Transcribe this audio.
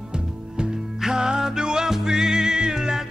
How do I feel at